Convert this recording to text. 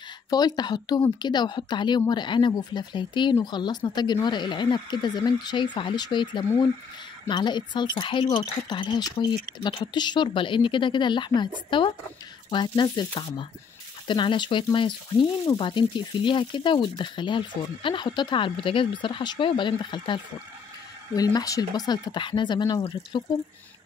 فقلت احطهم كده واحط عليهم ورق عنب وفلافليتين، وخلصنا طاجن ورق العنب كده زي ما انت شايفه، عليه شوية ليمون، معلقه صلصه حلوة، وتحط عليها شوية، ما تحطيش شوربة لأن كده كده اللحمة هتستوى وهتنزل طعمها. حطينا عليها شوية مية سخنين، وبعدين تقفليها كده وتدخليها الفرن. أنا حطيتها على البوتاجاز بصراحة شوية وبعدين دخلتها الفرن. والمحشي البصل فتحناه زي ما أنا وريت لكم.